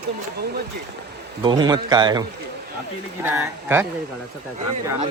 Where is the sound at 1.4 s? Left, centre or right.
Centre.